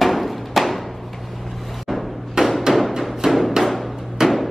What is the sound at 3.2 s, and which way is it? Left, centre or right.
Music, right.